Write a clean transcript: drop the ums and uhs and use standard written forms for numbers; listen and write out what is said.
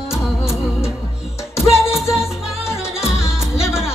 Ready to paradise.